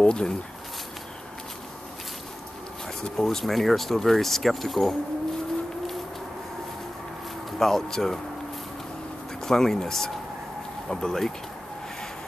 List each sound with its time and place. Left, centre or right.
0.0 s speech: centre
3.0 s speech: centre
7.5 s speech: centre
9.4 s speech: centre